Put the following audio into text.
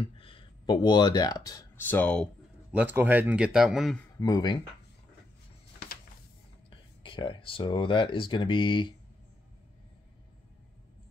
But we'll adapt. So let's go ahead and get that one moving. Okay, so that is going to be